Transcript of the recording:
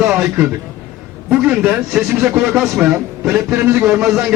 Haykırdık. Bugün de sesimize kulak asmayan, taleplerimizi görmezden